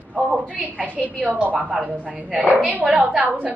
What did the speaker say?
我好中意睇 KB 嗰個玩爆你個腎嘅，其實有機會咧，我真係好想。